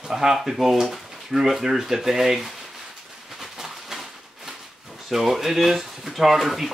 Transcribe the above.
I have to go through it. There's the bag. So it is photography.